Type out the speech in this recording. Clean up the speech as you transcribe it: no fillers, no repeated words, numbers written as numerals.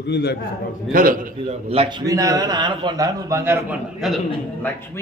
కాదు, లక్ష్మీనారాయణ ఆనకొండ, నువ్వు బంగారు కొండ కాదు. లక్ష్మీ.